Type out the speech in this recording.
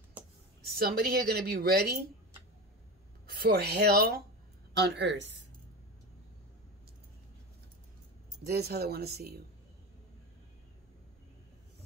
Somebody here going to be ready for hell on earth. This is how they want to see you.